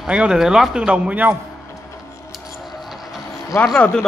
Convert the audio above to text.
Anh em có thể thấy loát tương đồng với nhau, loát rất là tương đồng.